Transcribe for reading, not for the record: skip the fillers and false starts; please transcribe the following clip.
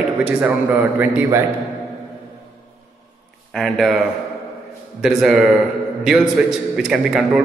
Which is around 20 watt, and there is a dual switch which can be controlled.